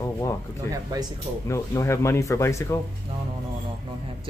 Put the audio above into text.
Oh, walk. Okay. No have bicycle. No, no have money for bicycle? No, no have.